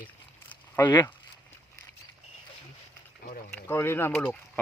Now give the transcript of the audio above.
เอาอีก เกาหลีนั่นบ่ลูก